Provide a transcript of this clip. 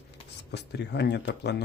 Спостерігання та планування.